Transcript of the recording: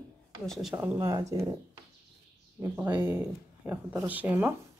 باش ان شاء الله غادي يبغى ياخذ الرشيمه.